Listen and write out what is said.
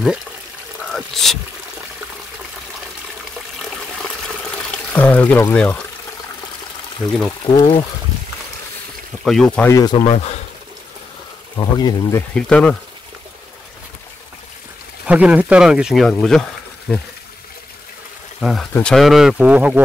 네. 아치. 아, 여긴 없네요. 여긴 없고, 아까 요 바위에서만 확인이 됐는데, 일단은 확인을 했다라는 게 중요한 거죠. 네. 아, 일단 자연을 보호하고.